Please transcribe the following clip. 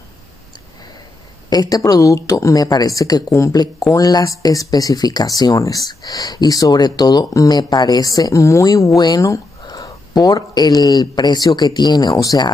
Este producto me parece que cumple con las especificaciones y sobre todo me parece muy bueno por el precio que tiene. O sea,